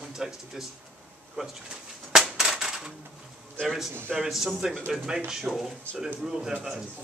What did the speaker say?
Context of this question. There is something that they've made sure, so they've ruled out that as a